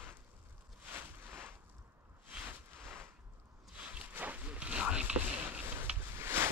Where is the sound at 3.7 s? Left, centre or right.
Right.